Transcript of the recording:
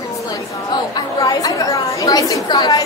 It's like, oh, I rise and grind. Rise and grind.